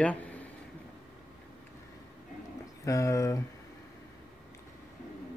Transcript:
Yeah.